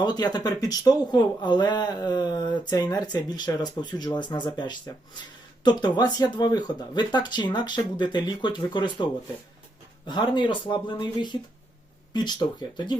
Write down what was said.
А от я тепер підштовхував, але ця інерція більше розповсюджувалась на зап'ястя. Тобто у вас є два виходи. Ви так чи інакше будете лікоть використовувати. Гарний розслаблений вихід, підштовхи. Тоді